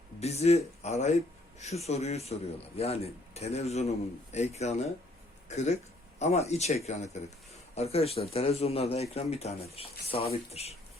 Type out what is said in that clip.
Bizi arayıp şu soruyu soruyorlar. Yani televizyonumun ekranı kırık ama iç ekranı kırık. Arkadaşlar, televizyonlarda ekran bir tanedir. Sabittir.